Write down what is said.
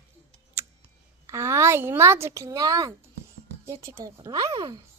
아, 이마도 그냥 이렇게 되구나.